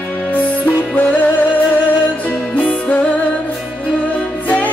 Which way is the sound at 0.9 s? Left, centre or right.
Left.